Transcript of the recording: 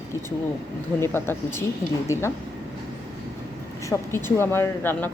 কিছু ধনে পাতা কুচি দিয়ে দিলাম। সব কিছু আমার রান্না।